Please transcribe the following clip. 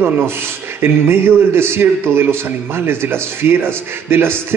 En medio del desierto, de los animales, de las fieras, de las